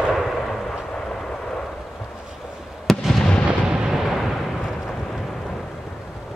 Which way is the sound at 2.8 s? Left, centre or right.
Centre.